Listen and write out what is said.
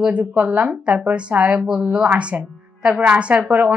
যোগাযোগ করলাম, তারপর স্যার বলল আসেন। তারপর আসার পরে।